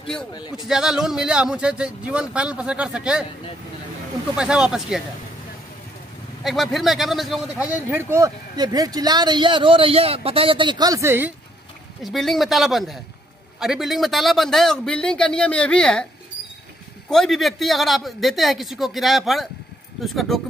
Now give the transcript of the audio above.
कि कुछ ज़्यादा लोन मिले, हम उनसे जीवन पालन पोषण कर सके, उनको पैसा वापस किया जाए। एक बार फिर मैं कैमरा में कहूँगा दिखाइए भीड़ को, ये भीड़ चिल्ला रही है, रो रही है। बताया जाता है कि कल से ही इस बिल्डिंग में ताला बंद है। अभी बिल्डिंग में ताला बंद है और बिल्डिंग का नियम ये भी है, कोई भी व्यक्ति अगर आप देते हैं किसी को किराया पर तो उसका डॉक्यूमेंट।